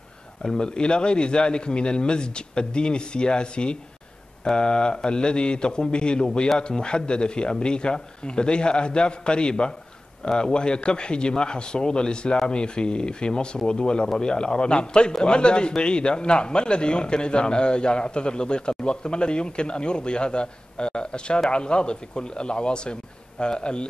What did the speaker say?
إلى غير ذلك من المزج الديني السياسي الذي تقوم به لوبيات محددة في أمريكا لديها أهداف قريبة، وهي كبح جماح الصعود الإسلامي في مصر ودول الربيع العربي. نعم. طيب، ما الذي بعيدة؟ نعم، ما الذي يمكن إذا يعني أعتذر لضيق الوقت، ما الذي يمكن أن يرضي هذا الشارع الغاضب في كل العواصم؟